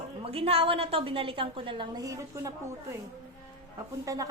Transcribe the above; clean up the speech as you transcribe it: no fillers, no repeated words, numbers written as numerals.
Maginhawa na to, binalikan ko na lang. Nahilot ko na po ito eh. Papunta na.